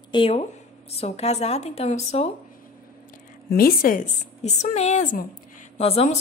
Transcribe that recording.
Eu sou casada, então eu sou Mrs. Isso mesmo. Nós vamos